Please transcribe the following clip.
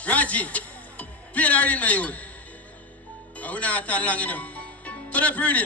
Raji, play that in my youth. I will not long enough. Turn up rhythm.